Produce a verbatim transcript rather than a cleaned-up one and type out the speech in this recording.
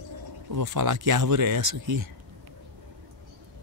Eu vou falar que árvore é essa aqui.